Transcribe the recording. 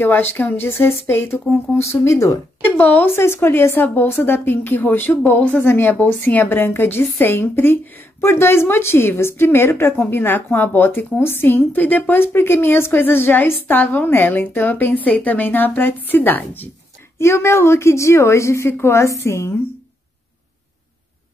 Eu acho que é um desrespeito com o consumidor. De bolsa, escolhi essa bolsa da Pink Roxo Bolsas, a minha bolsinha branca de sempre, por dois motivos. Primeiro, para combinar com a bota e com o cinto, e depois porque minhas coisas já estavam nela, então eu pensei também na praticidade. E o meu look de hoje ficou assim.